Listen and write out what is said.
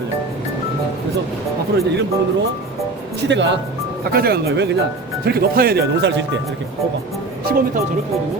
그래서 앞으로 이제 이런 부분으로 시대가 바꿔져 간 거예요. 왜 그냥 저렇게 높아야 돼요. 농사를 지을 때. 이렇게 고가. 15m가 저렇게 거든요.